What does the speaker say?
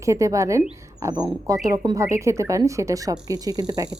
খেতে পারেন এবং কত রকমভাবে খেতে পারেন সেটা সব কিছুই কিন্তু প্যাকেট।